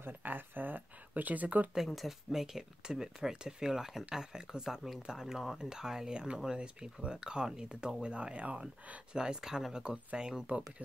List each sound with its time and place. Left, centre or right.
0.0 s speech: right
2.0 s speech: centre; by 9.0 s right
9.1 s speech: centre